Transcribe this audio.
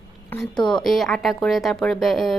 তো এই আটা করে তারপরে।